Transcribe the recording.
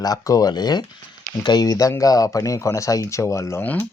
లాక్కోవాలి. ఇంకా ఈ విధంగా పని కొనసాగించే వాళ్ళం.